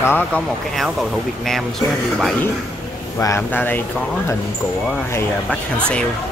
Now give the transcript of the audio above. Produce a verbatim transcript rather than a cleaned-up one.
Đó, có một cái áo cầu thủ Việt Nam số hai mươi bảy. Và chúng ta đây có hình của thầy Park Hang-seo.